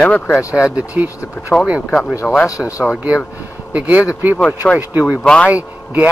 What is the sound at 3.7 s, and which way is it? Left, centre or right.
Speech, centre.